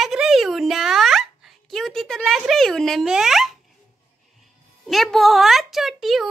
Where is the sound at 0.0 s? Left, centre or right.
Centre.